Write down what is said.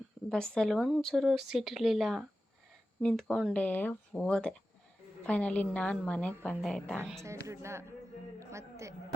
ಬಸ್ಸಲ್ಲಿ ಒಂಚೂರು ಸೀಟ್ ಇರಲಿಲ್ಲ, ನಿಂತ್ಕೊಂಡೇ ಹೋದೆ. ಫೈನಲಿ ನಾನು ಮನೆಗೆ ಬಂದೆ, ಆಯಿತಾ. ಚೈಲ್ಡ್ಹುಡ್ನ ಮತ್ತೆ.